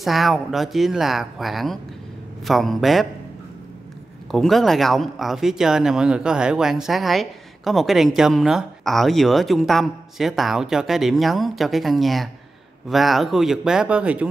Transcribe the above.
Sau đó chính là khoảng phòng bếp cũng rất là rộng. Ở phía trên này mọi người có thể quan sát thấy có một cái đèn chùm nữa ở giữa trung tâm sẽ tạo cho cái điểm nhấn cho cái căn nhà. Và ở khu vực bếp thì chúng